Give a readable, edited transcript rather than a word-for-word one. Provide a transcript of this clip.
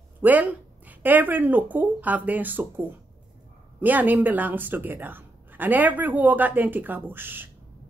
Well, every nuku have their suku. Me and him belongs together. And every hoe got them ticker bush.